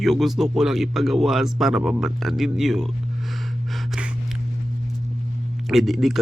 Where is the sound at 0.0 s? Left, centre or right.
Centre.